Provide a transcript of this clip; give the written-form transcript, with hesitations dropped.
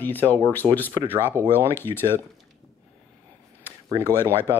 Detail work, so we'll just put a drop of oil on a Q-tip. We're gonna go ahead and wipe out